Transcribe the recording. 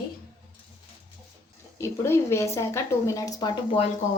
ఇప్పుడు ఇవి వేసాక 2 మినిట్స్ పాటు బాయిల్.